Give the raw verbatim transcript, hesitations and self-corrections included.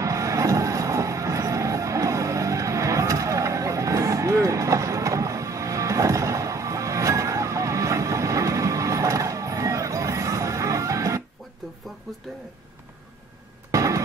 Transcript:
Oh, shit. What the fuck was that?